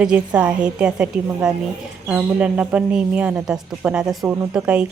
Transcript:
गरजेचं आहे. त्यासाठी मग आम्ही मुलांना पण नेहमी आणत असतो. पण आता सोनू तर काही.